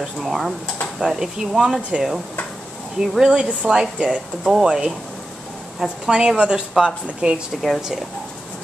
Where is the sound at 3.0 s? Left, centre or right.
Centre.